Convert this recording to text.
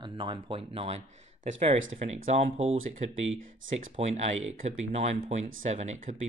and 9.9. There's various different examples. It could be 6.8, it could be 9.7, it could be